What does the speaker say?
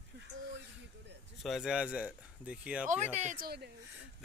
So as देखिए आप यहाँ पे।